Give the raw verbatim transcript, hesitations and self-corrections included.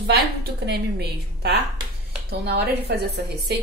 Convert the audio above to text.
Vai muito creme mesmo, tá? Então, na hora de fazer essa receita,